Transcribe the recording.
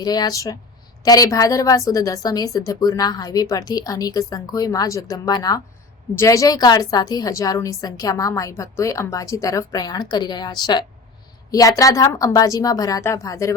રહ્યા છે. ત્યારે ભાદરવા સુદ દસમે સિદ્ધપુરના હાઈવે પરથી અનેક સંઘોએ માં જગદંબાના જય જયકાર સાથે હજારોની સંખ્યામાં માઈ ભક્તોએ અંબાજી તરફ પ્રયાણ કરી રહ્યા છે. યાત્રાધામ અંબાજીમાં ભરાતા ભાદરવા.